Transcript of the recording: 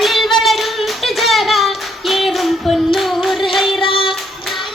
വളരും തിജാറ ഏറും പൊന്നൂർ ഹൈറ.